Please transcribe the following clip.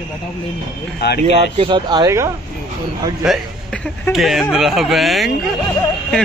ये आपके साथ आएगा और भाग जाएगा। केनरा बैंक।